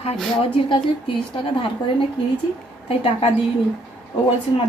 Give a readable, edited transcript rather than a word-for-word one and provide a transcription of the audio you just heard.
দেওয়াজির কাছে 30 টাকা ধার করে না কিনেছি, তাই টাকা দিইনি। ও বলছে মা।